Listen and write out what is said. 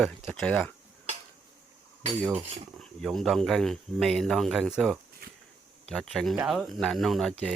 Cov tsev, yoov ntog nqeeg, me ntog nqeeg xwb. Cov tseev nas noog no ces.